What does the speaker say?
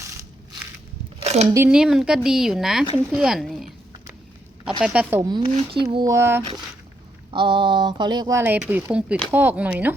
ส่วนดินนี้มันก็ดีอยู่นะเพื่อนๆนี่ เอาไปผสมขี้วัว เขาเรียกว่าอะไรปุ๋ยคงปุ๋ยคอกหน่อยเนาะ